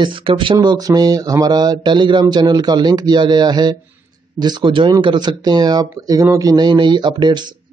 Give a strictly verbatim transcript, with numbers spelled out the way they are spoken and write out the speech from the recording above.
Description box में हमारा Telegram channel का लिंक दिया गया है, जिसको ज्वाइन कर सकते हैं आप इग्नू की नई नई अपडेट्स।